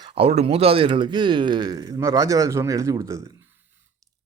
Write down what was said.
அவருடைய மூதாதையர்களுக்கு இது மாதிரி ராஜராஜ சோழன் எழுதி கொடுத்தது.